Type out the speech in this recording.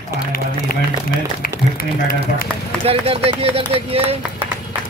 आने वाली इवेंट्स में विक्ट्री मेडल पर। इधर इधर देखिए, इधर देखिए।